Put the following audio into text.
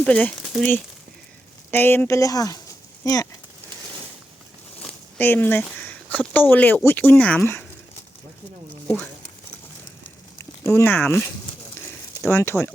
ไปเลย ดูดิ เต็มไปเลยค่ะ เนี่ย เต็มเลย เขาโตเร็ว อุ๊ยอุ๊ยหนาม อุ๊ย ดูหนาม ตะวันถอน